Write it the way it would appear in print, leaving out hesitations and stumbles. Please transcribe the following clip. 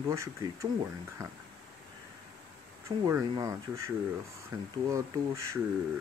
多是给中国人看的。中国人嘛，就是很多都是。